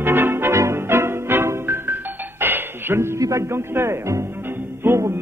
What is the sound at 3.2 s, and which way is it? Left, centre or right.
Speech, right.